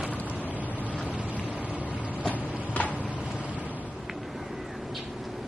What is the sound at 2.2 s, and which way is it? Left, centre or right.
Printer, left.